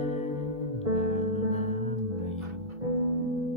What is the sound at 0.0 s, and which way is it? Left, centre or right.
Music, centre.